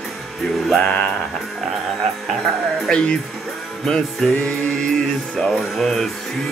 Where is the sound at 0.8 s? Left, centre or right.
Left.